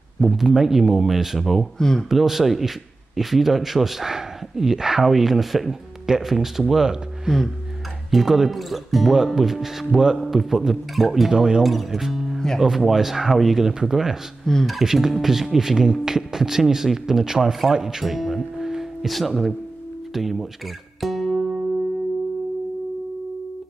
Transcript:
Will make you more miserable. But also, if you don't trust, how are you going to get things to work? You've got to work with what you're going on with. Yeah. Otherwise, how are you going to progress? Because if you're continuously going to try and fight your treatment, it's not going to do you much good.